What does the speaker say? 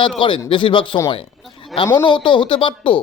করেন বেশিরভাগ সময়। এমনও তো হতে পারত।